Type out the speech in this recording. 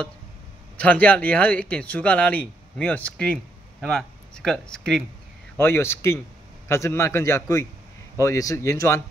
厂家你还有一点输在哪里？没有 screen，那么这个 screen，哦，有 screen，它是卖更加贵，哦，也是原装。